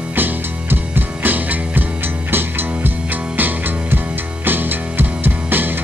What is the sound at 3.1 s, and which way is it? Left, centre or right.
Music, right.